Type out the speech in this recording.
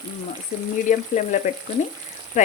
Medium ఫ్లేమ్లో పెట్టుకుని fry.